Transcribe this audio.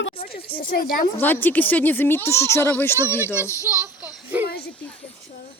Що, йдемо? Влад тільки сьогодні замітив, що вчора вийшло відео. Майже після вчора.